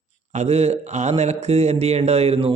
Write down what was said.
അത് ആ നിലക്ക് എന്ത് ചെയ്യേണ്ടതായിരുന്നു?